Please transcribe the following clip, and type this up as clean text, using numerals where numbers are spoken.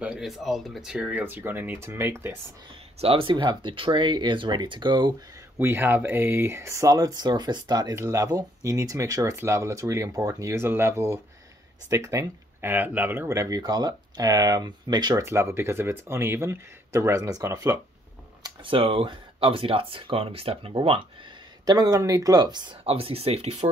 Is all the materials you're going to need to make this. So obviously we have the tray is ready to go. We have a solid surface that is level. You need to make sure it's level. It's really important. Use a level stick thing, leveler, whatever you call it. Make sure it's level, because if it's uneven, the resin is going to flow. So obviously that's going to be step number one. Then we're going to need gloves. Obviously safety first.